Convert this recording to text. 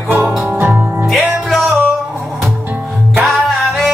Tiemblo cada vez.